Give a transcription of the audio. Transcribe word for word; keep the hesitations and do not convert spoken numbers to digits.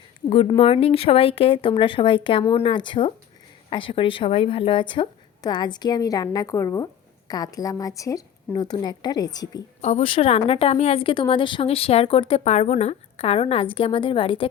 Good morning সবাইকে, তোমরা সবাই কেমন আছো? আশা করি সবাই ভালো আছো। তো আজকে আমি রান্না করব কাতলা মাছের নতুন একটা রেসিপি। অবশ্য রান্নাটা আমি আজকে তোমাদের সঙ্গে শেয়ার করতে পারবো না, কারণ আজকে আমাদের বাড়িতে।